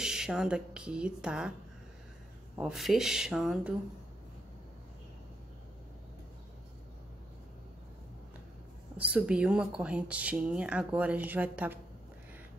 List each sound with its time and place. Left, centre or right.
0.0 s speech: centre
2.5 s speech: centre
8.9 s speech: centre